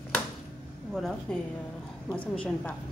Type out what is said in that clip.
Voilà, mais moi ça me gêne pas.